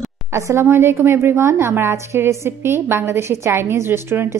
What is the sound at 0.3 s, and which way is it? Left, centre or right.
A woman's voice, right.